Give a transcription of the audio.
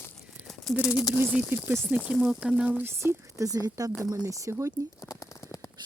Дорогі друзі і підписники мого каналу, всіх, хто завітав до мене сьогодні.